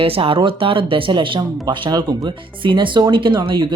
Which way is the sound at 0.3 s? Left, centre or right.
Right.